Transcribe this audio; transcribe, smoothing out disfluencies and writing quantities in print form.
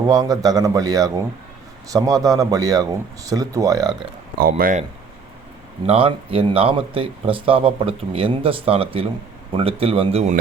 சர்வாங்க தகன பலியாகவும் சமாதான பலியாகவும் செலுத்துவாயாக. ஆமென். நான் என் நாமத்தை பிரஸ்தாபப்படுத்தும் எந்த ஸ்தானத்திலும் உன்னிடத்தில் வந்து உன்னை.